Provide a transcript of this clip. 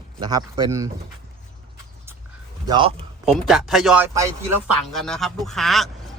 นะครับ เป็น เดี๋ยวผมจะทยอยไปทีละฝั่งกันนะครับ ลูกค้า